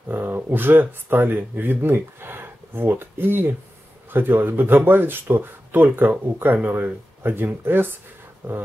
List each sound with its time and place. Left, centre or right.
0.1 s speech: right